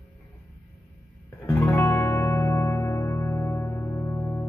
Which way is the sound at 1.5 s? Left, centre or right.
Left.